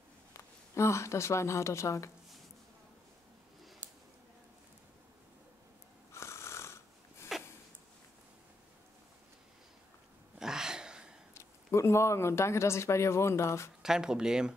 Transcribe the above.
Ach, das war ein harter Tag. Guten Morgen und danke, dass ich bei dir wohnen darf. Kein Problem.